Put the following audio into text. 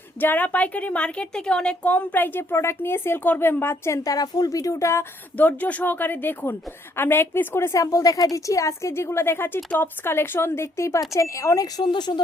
যারা পাইকারি মার্কেট থেকে অনেক কম প্রাইজে প্রোডাক্ট নিয়ে সেল করবেন ভাবছেন, তারা ফুল ভিডিওটা ধৈর্য সহকারে দেখুন। আমরা এক পিস করে স্যাম্পল দেখাই দিচ্ছি। আজকে যেগুলো দেখাচ্ছি টপস কালেকশন, দেখতেই পাচ্ছেন অনেক সুন্দর সুন্দর।